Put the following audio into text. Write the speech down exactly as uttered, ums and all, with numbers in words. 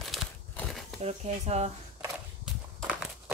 이렇게 해서.